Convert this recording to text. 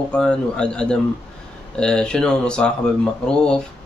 وعدم شنو مصاحبة بالمعروف.